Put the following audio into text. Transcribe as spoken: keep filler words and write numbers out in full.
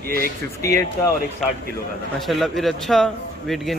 ये एक अट्ठावन था और एक साठ किलो का था। माशाल्लाह, फिर अच्छा वेट गेन।